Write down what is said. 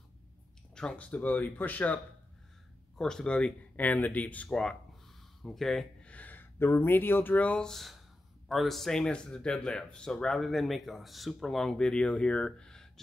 Trunk stability push-up, core stability, and the deep squat, okay? The remedial drills are the same as the deadlift. So rather than make a super long video here,